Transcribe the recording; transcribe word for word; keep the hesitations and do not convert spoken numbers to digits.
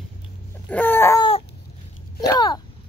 No.